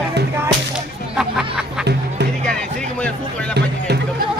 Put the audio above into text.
சிரிக்காதே, சிரிக்கும் போது சூத்து வழியில பாத்தீங்க.